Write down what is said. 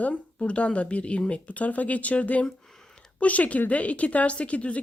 Buradan da bir ilmek bu tarafa geçirdim. Bu şekilde iki ters iki düz.